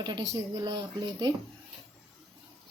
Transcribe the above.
बटाटे शिजलेले आहे आपले इथे.